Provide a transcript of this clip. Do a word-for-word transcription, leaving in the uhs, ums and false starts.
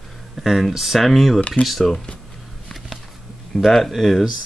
And Sami Lepisto. That is